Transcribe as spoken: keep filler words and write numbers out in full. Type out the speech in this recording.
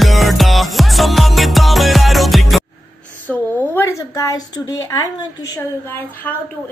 Lørdag. Så mange damer er og drikker. So what is up guys, today I'm going to show you guys how to